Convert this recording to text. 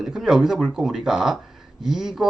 그럼 여기서 볼 거 우리가 이거.